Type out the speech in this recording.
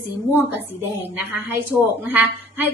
สีม่วงกับสีแดงนะคะ ให้โชคนะคะให้